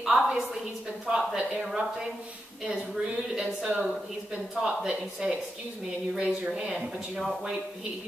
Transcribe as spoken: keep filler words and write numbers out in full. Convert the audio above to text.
Obviously, he's been taught that interrupting is rude, and so he's been taught that you say, excuse me, and you raise your hand, but you don't wait. He, he